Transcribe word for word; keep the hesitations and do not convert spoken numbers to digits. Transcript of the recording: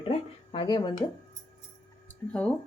ಹಾಗೆ ಒಂದು ನಾವು.